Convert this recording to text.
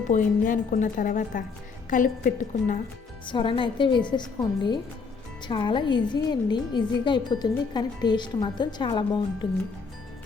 పోయింది అనుకున్న తర్వాత కలిపి పెట్టుకున్న సొరనైతే వేసేసుకోండి. చాలా ఈజీ అండి, ఈజీగా అయిపోతుంది, కానీ టేస్ట్ మాత్రం చాలా బాగుంటుంది.